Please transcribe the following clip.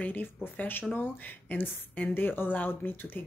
Professional, and they allowed me to take.